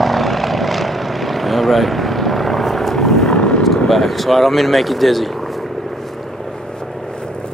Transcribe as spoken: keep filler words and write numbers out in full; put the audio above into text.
All right. Let's go back. So I don't mean to make you dizzy.